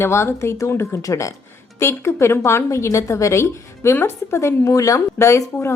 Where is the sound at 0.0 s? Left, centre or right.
Left.